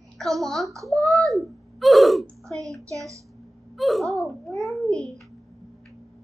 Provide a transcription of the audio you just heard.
Come on, come on! Okay, just... Oh, where are we?